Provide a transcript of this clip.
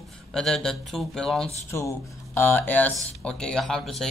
whether the 2 belongs to S. Okay, you have to say.